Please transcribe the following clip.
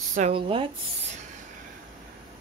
So let's